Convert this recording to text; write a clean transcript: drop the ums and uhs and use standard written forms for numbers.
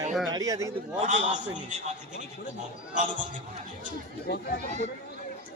দাঁড়িয়ে আছে কিন্তু বল ঠিক আসেনি। মাঠে তিনি কিন্তু বল তালুবন্দি করে নিয়েছেন।